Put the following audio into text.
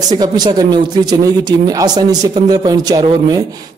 लक्ष्य का पीछा करने उतरी चेन्नई की टीम ने आसानी से 15.4 ओवर में।